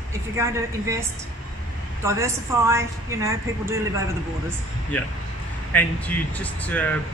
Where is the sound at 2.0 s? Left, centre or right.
Centre.